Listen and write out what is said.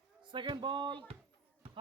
Second ball.